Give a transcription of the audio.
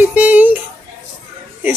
Everything.